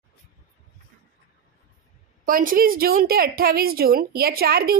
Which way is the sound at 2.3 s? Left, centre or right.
Right.